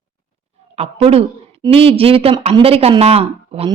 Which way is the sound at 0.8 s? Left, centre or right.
Right.